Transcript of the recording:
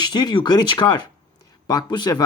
Yukarı çıkar. Bak bu sefer.